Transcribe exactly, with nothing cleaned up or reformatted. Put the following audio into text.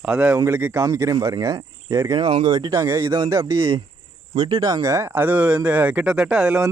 அதை உங்களுக்கு காமிக்கிறேன் பாருங்கள். ஏற்கனவே அவங்க வெட்டிட்டாங்க. இதை வந்து அப்படி விட்டுட்டாங்க. அது இந்த கிட்டத்தட்ட அதில் வந்து.